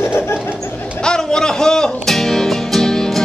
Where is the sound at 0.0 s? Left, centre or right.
Left.